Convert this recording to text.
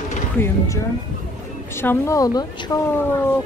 Kuyumcu. Şamlıoğlu çok.